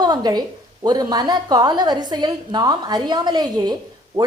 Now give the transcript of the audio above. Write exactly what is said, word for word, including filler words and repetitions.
அனுபவங்கள் ஒரு மன கால வரிசையில் நாம் அறியாமலேயே.